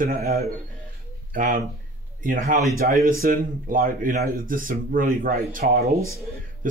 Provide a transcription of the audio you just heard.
You know, Harley Davidson, like, you know, just some really great titles.